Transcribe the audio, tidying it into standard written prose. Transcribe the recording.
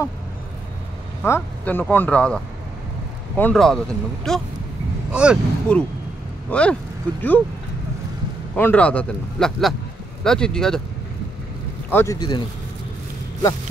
हां, तैनू कौन डरा दा? कौन डरा दा तैनू बिट्टू? ओए पुरू, ओए पुज्जू, कौन डरा दा तैनू? लै लै लै चीजी, आजा, आ चीजी देनी, लै।